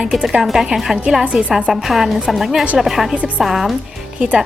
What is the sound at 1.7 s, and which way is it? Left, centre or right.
A woman's voice, centre.